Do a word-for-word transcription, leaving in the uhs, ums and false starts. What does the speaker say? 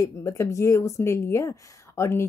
मतलब ये उसने लिया और।